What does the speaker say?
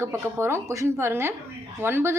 பார்க்க போகிறோம். கொஷின் பாருங்கள். 9.